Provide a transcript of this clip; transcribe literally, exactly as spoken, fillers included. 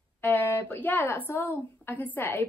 Uh, but yeah, that's all I can say.